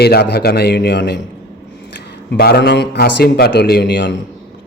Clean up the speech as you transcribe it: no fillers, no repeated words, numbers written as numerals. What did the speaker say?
এই রাধাকানাই ইউনিয়নে। 12 নং আসিম পাটুলি ইউনিয়ন।